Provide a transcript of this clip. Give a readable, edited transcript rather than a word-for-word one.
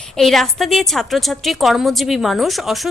এই রাস্তা দিয়ে ছাত্রছাত্রী, কর্মজীবী মানুষ, অসুস্থ।